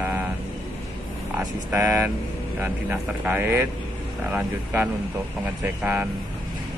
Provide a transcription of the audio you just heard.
Pak Asisten dan dinas terkait. Saya lanjutkan untuk pengecekan.